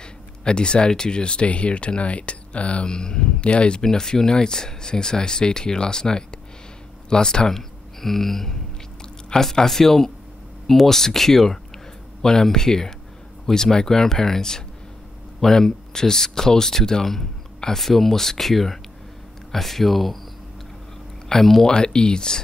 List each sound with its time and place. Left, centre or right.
0.4 s speech: left
2.9 s speech: left
3.8 s speech: left
7.5 s speech: centre
17.7 s speech: centre
21.4 s speech: centre
21.6 s speech: left